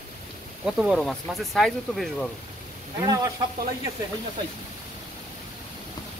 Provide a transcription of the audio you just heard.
কত বড় মাছ, মাছের সাইজও তো বেশ বড়। সব তলাই গেছে, হেই মাছ পাইছি।